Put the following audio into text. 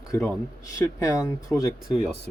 그런 실패한 프로젝트였습니다.